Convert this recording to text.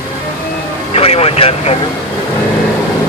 21 John's Mobile.